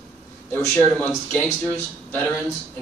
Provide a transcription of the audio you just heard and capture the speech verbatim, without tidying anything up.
They were shared amongst gangsters, veterans, and